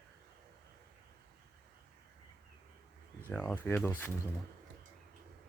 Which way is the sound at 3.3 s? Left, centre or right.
Centre.